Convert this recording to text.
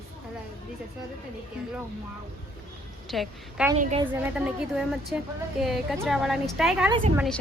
ઓલા બીજા સર હતા ને કે લો હું આવું. ઠીક, કાંઈ નહીં ગાઈઝ, મેં તમને કીધું એમ જ છે કે કચરાવાળાની સ્ટ્રાઇક હાલે છે ને મનીષા.